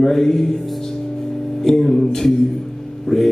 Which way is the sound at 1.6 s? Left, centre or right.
Centre.